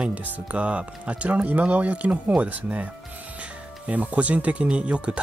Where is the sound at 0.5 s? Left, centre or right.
Right.